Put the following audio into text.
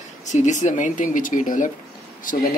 See, this is the main thing which we developed. So when